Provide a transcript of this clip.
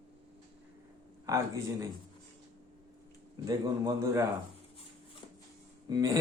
আর কিছু নেই। দেখুন বন্ধুরা, মেয়ে।